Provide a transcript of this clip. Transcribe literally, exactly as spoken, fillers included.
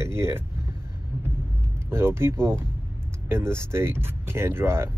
Yeah. You know, people in this state can't drive.